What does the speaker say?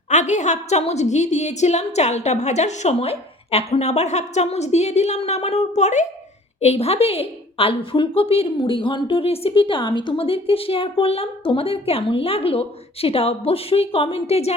আগে হাফ চামচ ঘি দিয়েছিলাম চালটা ভাজার সময়, এখন আবার হাফ চামচ দিয়ে দিলাম নামানোর পরে। এইভাবে আলু ফুলকপির মুড়িঘণ্ট রেসিপিটা আমি তোমাদেরকে শেয়ার করলাম। তোমাদের কেমন লাগলো সেটা অবশ্যই কমেন্টে।